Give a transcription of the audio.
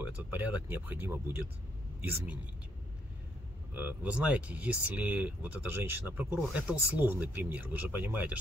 Этот порядок необходимо будет изменить. Вы знаете, если вот эта женщина-прокурор, это условный пример, вы же понимаете,